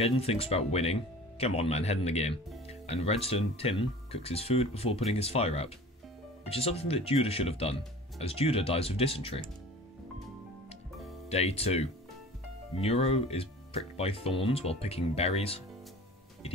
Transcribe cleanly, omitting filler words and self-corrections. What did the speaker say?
Heddon thinks about winning. Come on man, head in the game. And Redstone Tim cooks his food before putting his fire out, which is something that Judah should have done, as Judah dies of dysentery. Day 2. Neuro is pricked by thorns while picking berries.